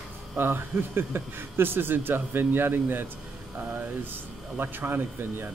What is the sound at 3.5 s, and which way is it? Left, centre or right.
A man's voice, right.